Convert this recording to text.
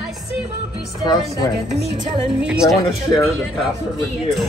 Crosswinds. Do I want to share the password with you?